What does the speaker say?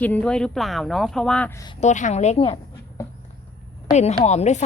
นด้วยหรือเปล่าเนาะเพราะว่าตัวถังเล็กเนี่ย กลิ่นหอมด้วย